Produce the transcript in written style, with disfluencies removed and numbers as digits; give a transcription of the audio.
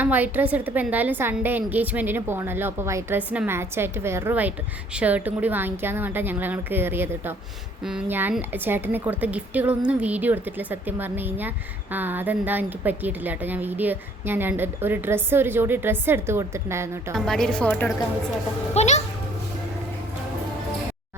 ഞാൻ white dress എടുത്തപ്പോൾ എന്തായാലും സൺഡേ എൻഗേജ്മെൻറ്റിന് പോകണമല്ലോ, അപ്പോൾ വൈറ്റ് ഡ്രസ്സിന് മാച്ചായിട്ട് വേറൊരു വൈറ്റ് ഷർട്ടും കൂടി വാങ്ങിക്കാമെന്ന് പറഞ്ഞിട്ടാണ് ഞങ്ങളങ്ങോട്ട് കയറിയത് കേട്ടോ. ഞാൻ ചേട്ടന് കൊടുത്ത ഗിഫ്റ്റുകളൊന്നും വീഡിയോ എടുത്തിട്ടില്ല സത്യം പറഞ്ഞു കഴിഞ്ഞാൽ. അതെന്താ എനിക്ക് പറ്റിയിട്ടില്ല കേട്ടോ. ഞാൻ ഒരു ജോഡി ഡ്രസ്സ് എടുത്ത് കൊടുത്തിട്ടുണ്ടായിരുന്നു കേട്ടോ. അമ്പാടി ഒരു ഫോട്ടോ എടുക്കാൻ വിളിച്ചു കേട്ടോ. പൊന്നു.